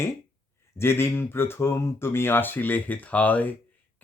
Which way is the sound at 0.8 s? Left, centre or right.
Left.